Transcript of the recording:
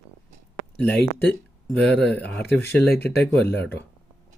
Light വേറെ artificial light ഇട്ടേക്കുമല്ല കേട്ടോ.